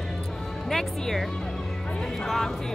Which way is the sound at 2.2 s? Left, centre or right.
Centre.